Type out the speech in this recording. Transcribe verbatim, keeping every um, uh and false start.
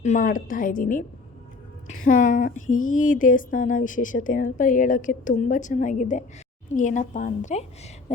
ಮಾಡ್ತಾಯಿದ್ದೀನಿ. ಈ ದೇವಸ್ಥಾನ ವಿಶೇಷತೆ ಏನಪ್ಪ ಹೇಳೋಕ್ಕೆ ತುಂಬ ಚೆನ್ನಾಗಿದೆ. ಏನಪ್ಪ ಅಂದರೆ.